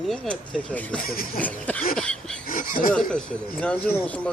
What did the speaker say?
Niye hep tekrar gösteriyorsun bana? Kaç sefer söyledim? İnancın olsun bak.